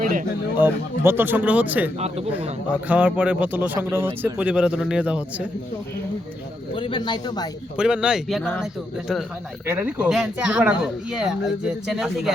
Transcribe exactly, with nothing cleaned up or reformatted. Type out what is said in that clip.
ও, বোতল সংগ্রহ হচ্ছে, ও, খাওয়ার পরে বোতলও সংগ্রহ হচ্ছে, পরিবারের জন্য নিয়ে যাওয়া হচ্ছে। পরিবার নাই তো ভাই। পরিবার নাই? বিয়ে করা নাই তো, বিয়ে হয় নাই। দেন যে আমরা ইয়ে, এই যে চ্যানেল থেকে।